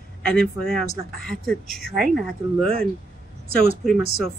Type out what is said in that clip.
And then from there, I was like, I had to train, I had to learn. So I was putting myself